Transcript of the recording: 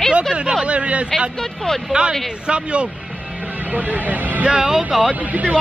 It's good fun. Here he is. It's good fun for what it is. Samuel. Yeah, hold on. You can do